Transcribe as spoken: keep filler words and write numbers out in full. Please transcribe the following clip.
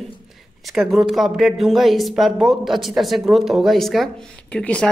इसका ग्रोथ का अपडेट दूंगा। इस पर बहुत अच्छी तरह से ग्रोथ होगा इसका, क्योंकि।